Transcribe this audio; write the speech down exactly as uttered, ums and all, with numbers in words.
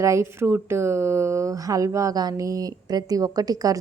Dry fruit halwa కానీ ప్రతి ఒక్కటి.